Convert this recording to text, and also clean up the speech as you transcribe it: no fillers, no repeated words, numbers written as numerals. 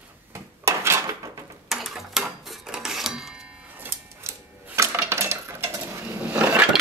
(no speech)